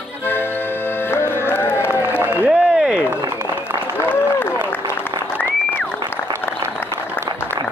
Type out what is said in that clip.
イエーイ。